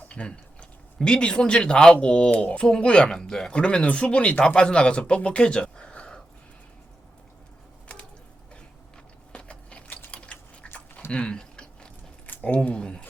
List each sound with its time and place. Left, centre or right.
0.1 s speech: left
9.3 s biting: left
10.1 s typing: left
11.1 s speech: left
11.3 s a sound: centre
12.6 s speech: left